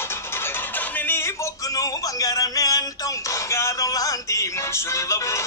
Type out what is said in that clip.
నీ బొగ్గును బంగారమే అంటాం, బంగారం లాంటి మనుషుల్లో.